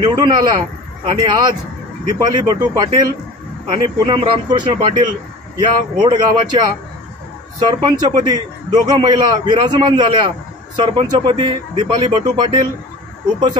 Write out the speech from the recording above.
निवडून आला आणि आज दीपाली भटू पाटील आणि पूनम रामकृष्ण पाटील या होड गावाच्या सरपंचपदी दोघं महिला विराजमान झाल्या. सरपंचपदी दीपाली भटू पाटील,